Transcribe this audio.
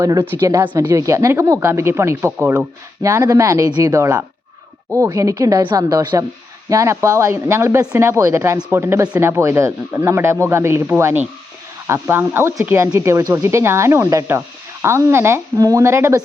എന്നോട് ഉച്ചയ്ക്ക് എന്റെ ഹസ്ബൻഡ് ചോദിക്കുക, നിനക്ക് മൂകാംബിക പോണെങ്കിൽ പൊക്കോളൂ, ഞാനത് മാനേജ് ചെയ്തോളാം. ഓ, എനിക്കുണ്ടായൊരു സന്തോഷം. ഞാനപ്പോൾ ഞങ്ങൾ ബസ്സിനാണ് പോയത്, ട്രാൻസ്പോർട്ടിന്റെ ബസ്സിനാണ് പോയത് നമ്മുടെ മൂകാംബികയിലേക്ക് പോകാനേ. അപ്പം ആ ഉച്ചയ്ക്ക് ഞാൻ ചിറ്റയെ വിളിച്ചു, ചിറ്റ ഞാനും ഉണ്ട് കേട്ടോ. അങ്ങനെ 3:30-യുടെ ബസ്.